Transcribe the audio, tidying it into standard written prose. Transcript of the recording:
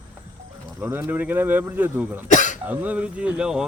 Overload കണ്ടുപിടിക്കണേ വേ bridge തൂക്കണം. അതൊന്നും ഇവർ ചെയ്യില്ല.